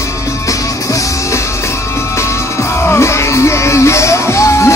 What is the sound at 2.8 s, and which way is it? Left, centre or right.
Music, left.